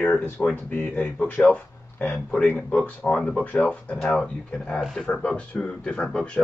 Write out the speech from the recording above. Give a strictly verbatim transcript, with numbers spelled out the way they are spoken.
Here is going to be a bookshelf and putting books on the bookshelf and how you can add different books to different bookshelves.